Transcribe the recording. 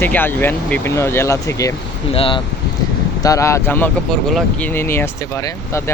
থেকে আসবেন, বিভিন্ন জেলা থেকে, তারা জামা কাপড়গুলো কিনে নিয়ে আসতে পারে। তাদের।